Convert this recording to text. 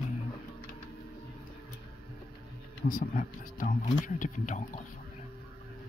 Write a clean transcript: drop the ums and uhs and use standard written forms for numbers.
Well, something happened to this dongle. Let me try a different dongle for a minute.